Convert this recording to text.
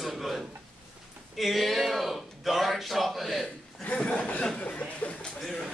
So good. Ew! Dark chocolate.